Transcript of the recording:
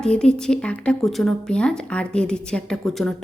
দিয়ে দিচ্ছি একটা কুচনো পেঁয়াজ আর দিয়ে দিচ্ছি একটা কুচনো।